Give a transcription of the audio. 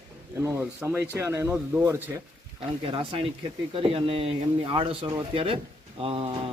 એનો સમય છે અને એનો જ દોર છે, કારણ કે રાસાયણિક ખેતી કરી અને એમની આડઅસરો અત્યારે.